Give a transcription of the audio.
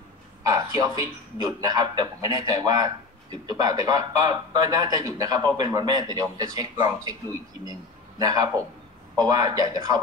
ที่ออฟฟิศหยุดนะครับ แต่ผมไม่แน่ใจว่าหยุดหรือเปล่าแต่ก็น่าจะหยุดนะครับ เพราะเป็นวันแม่แต่เดี๋ยวผมจะเช็คลองเช็คดูอีกทีนึงนะครับผมเพราะว่าอยากจะเข้า